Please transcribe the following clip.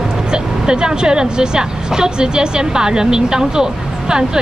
的这样确认之下，就直接先把人民当作犯罪。